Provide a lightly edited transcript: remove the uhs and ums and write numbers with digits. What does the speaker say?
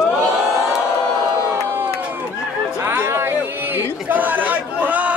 Caralho, porra!